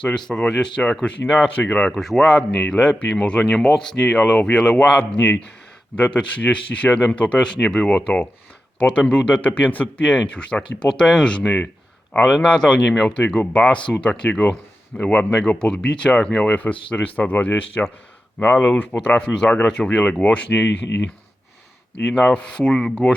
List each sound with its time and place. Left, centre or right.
0.0 s speech: centre
1.0 s speech: left
2.0 s speech: centre; by 18.9 s left
19.2 s speech: centre
22.0 s speech: centre